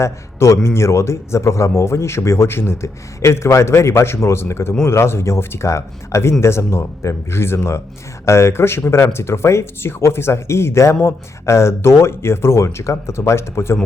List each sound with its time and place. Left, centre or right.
0.0 s a man's voice: left
5.6 s a man's voice: left
6.4 s speech: left